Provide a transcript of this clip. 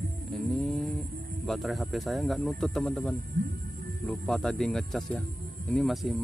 Ini baterai HP saya nggak nutut teman-teman, lupa tadi ngecas ya. Ini masih.